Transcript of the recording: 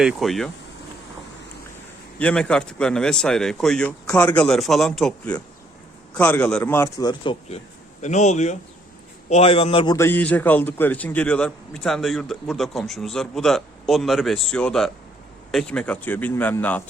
Koyuyor. Yemek artıklarını vesaireyi koyuyor. Kargaları falan topluyor. Kargaları, martıları topluyor. E ne oluyor? O hayvanlar burada yiyecek aldıkları için geliyorlar. Bir tane de burada komşumuz var. Bu da onları besliyor. O da ekmek atıyor, bilmem ne atıyor.